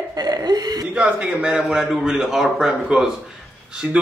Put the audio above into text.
You guys can get mad at me when I do really hard prank because she do.